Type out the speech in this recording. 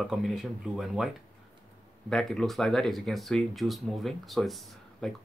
Combination, blue and white. Back it looks like that. As you can see, juice moving, so it's like